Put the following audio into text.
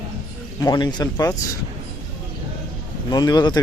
Morning sun 5 Nandibazar থেকে।